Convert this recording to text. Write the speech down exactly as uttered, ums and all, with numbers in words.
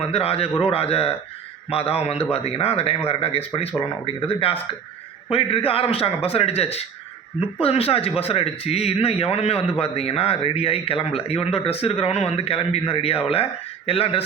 வந்து ராஜகுரு ராஜ மாதாவும் வந்து பார்த்தீங்கன்னா அந்த டைமை கரெக்டாக கெஸ் பண்ணி சொல்லணும் அப்படிங்கிறது டாஸ்க் போயிட்டுருக்கு. ஆரம்பிச்சிட்டாங்க, பஸ்ஸர் அடிச்சாச்சு. முப்பது நிமிஷம் ஆச்சு பஸ்ஸர் அடிச்சு. இன்னும் எவனுமே வந்து பார்த்தீங்கன்னா ரெடியாகி கிளம்பல. ஈவன் ட்ரெஸ் இருக்கிறவனும் வந்து கிளம்பி இன்னும் ரெடி ஆகலை. எல்லாம் ட்ரெஸ்.